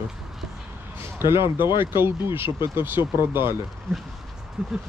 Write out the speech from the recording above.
Колян, давай колдуй, чтобы это все продали.